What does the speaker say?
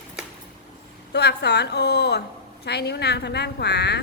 ตัวอักษร O ใช้นิ้วนางทางด้านขวา